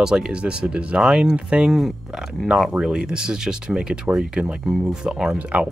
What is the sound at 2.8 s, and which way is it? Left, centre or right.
Speech, centre.